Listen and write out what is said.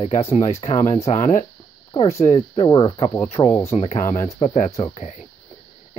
I got some nice comments on it. Of course, there were a couple of trolls in the comments, but that's okay.